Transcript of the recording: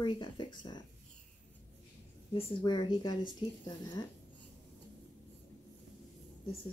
Where he got fixed at. This is where he got his teeth done at. This is